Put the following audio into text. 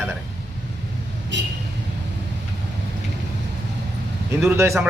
आधार आहे. हिंदू हृदय सम्राट.